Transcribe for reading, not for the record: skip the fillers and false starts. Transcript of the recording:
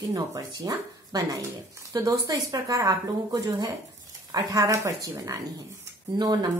9 पर्चियां बनाई है। तो दोस्तों इस प्रकार आप लोगों को जो है 18 पर्ची बनानी है, 9 नंबर।